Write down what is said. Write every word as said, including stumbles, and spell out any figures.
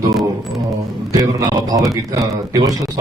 ಆ, ದೇವರ ನಾಮ ಭಾವಗೀತ, ಡಿವೋಷನಲ್.